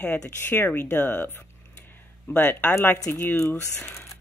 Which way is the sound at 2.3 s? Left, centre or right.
Centre.